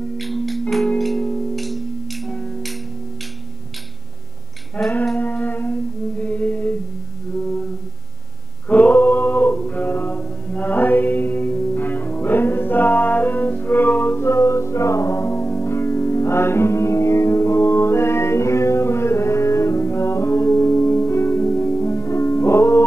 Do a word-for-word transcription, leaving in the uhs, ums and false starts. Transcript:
And in the cold of the night, when the silence grows so strong, I need you more than you will ever know. Oh.